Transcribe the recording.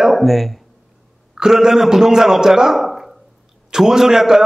네. 그런다면 부동산 업자가 좋은 소리 할까요?